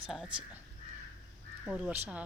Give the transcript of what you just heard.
ஆச்சு. ஒரு வருஷம்.